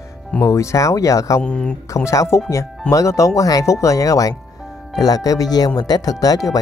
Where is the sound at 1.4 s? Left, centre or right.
Centre.